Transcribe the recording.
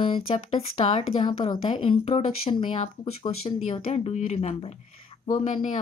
Chapter start जहाँ पर होता है, इंट्रोडक्शन में आपको कुछ क्वेश्चन दिए होते हैं, do you remember, वो मैंने।